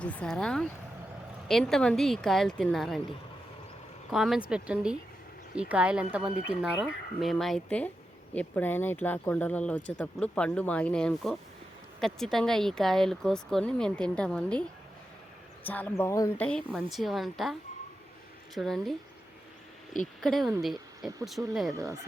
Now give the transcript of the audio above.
చూసారా ఎంతమంది ఈ కాయలు తిన్నారండి? కామెంట్స్ పెట్టండి, ఈ కాయలు ఎంతమంది తిన్నారో. మేమైతే ఎప్పుడైనా ఇట్లా కొండలలో వచ్చేటప్పుడు పండు మాగినాయి అనుకో, ఖచ్చితంగా ఈ కాయలు కోసుకొని మేము తింటామండి. చాలా బాగుంటాయి, మంచి వంట. చూడండి, ఇక్కడే ఉంది, ఎప్పుడు చూడలేదు అసలు.